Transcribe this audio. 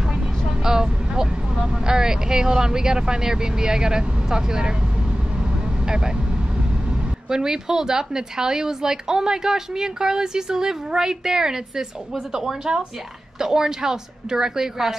Oh, all right. Hey, hold on. We got to find the Airbnb. I got to talk to you later. All right, bye. When we pulled up, Natalia was like, oh my gosh, me and Carlos used to live right there. And it's this, was it the orange house? Yeah. The orange house directly across